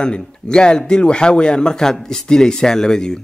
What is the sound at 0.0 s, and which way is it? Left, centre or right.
A man's voice, centre.